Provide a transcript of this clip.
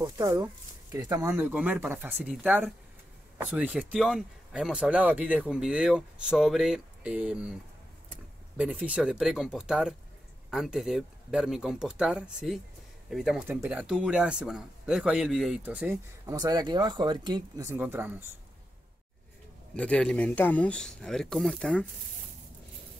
Compostado que le estamos dando de comer para facilitar su digestión. Habíamos hablado, aquí dejo un video sobre beneficios de precompostar antes de vermicompostar, ¿sí? Evitamos temperaturas, bueno, lo dejo ahí el videito, ¿sí? Vamos a ver aquí abajo a ver qué nos encontramos. Lo te alimentamos, a ver cómo está.